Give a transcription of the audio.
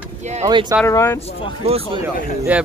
Yeah. Are we excited, Ryan? Of course we are. Yeah.